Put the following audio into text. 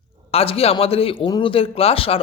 আজকে আমাদের এই অনুরোধের ক্লাস আর।